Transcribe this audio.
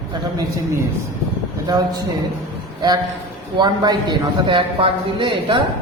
একটা মেশিন নিয়ে এসেছি। এটা হচ্ছে 1/10, অর্থাৎ এক পাক দিলে এটা।